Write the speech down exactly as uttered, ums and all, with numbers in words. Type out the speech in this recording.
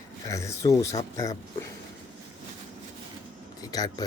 สู้ซับนะครับ ที่การเปิด